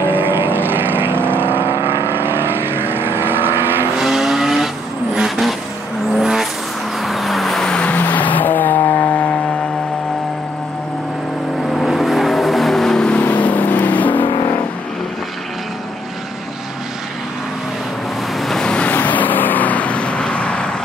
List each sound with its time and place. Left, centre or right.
0.0 s vehicle: right
4.0 s vehicle: centre
7.7 s vehicle: left
8.0 s vehicle: left
9.0 s chainsaw: left
11.8 s vehicle: centre
13.2 s vehicle: left
18.4 s vehicle: centre
18.7 s vehicle: left
18.9 s vehicle: left